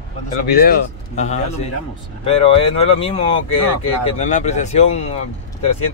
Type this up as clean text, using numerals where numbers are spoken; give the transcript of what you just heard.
En los videos. Ajá, ya lo miramos. Ajá. Pero no es lo mismo que tener una apreciación 300.